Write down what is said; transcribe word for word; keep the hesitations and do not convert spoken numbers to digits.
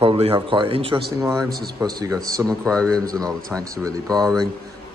Probably have quite interesting lives, as opposed to you go to some aquariums and all the tanks are really boring.